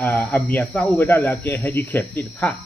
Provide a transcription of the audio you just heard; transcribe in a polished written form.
အမံၤအသၣ်အိၣ်ဝဲဒၣ်လၢအကဲ handicap သ့ၣ်တဖၣ်